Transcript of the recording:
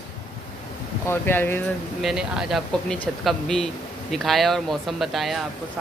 और प्यारे मैंने आज आपको अपनी छत का भी दिखाया और मौसम बताया आपको।